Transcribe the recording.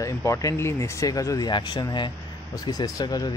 Importantly निश्चय का जो रिएक्शन है, उसकी सिस्टर का जो।